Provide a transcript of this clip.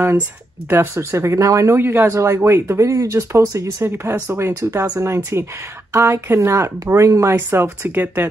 Death certificate. Now, I know you guys are like, wait, the video you just posted, you said he passed away in 2019. I cannot bring myself to get that.